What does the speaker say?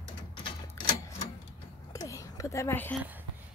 Okay, put that back up.